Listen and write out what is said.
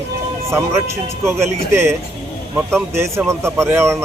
సంరక్షించుకోగలిగితే మొత్తం దేశమంతా పర్యావరణ.